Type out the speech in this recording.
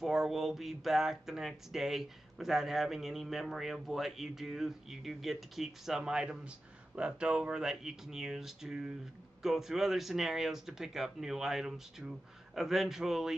Will be back the next day without having any memory of what you do. You do get to keep some items left over that you can use to go through other scenarios to pick up new items to eventually.